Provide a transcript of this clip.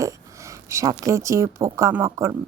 শাকে যে পোকামাকড়।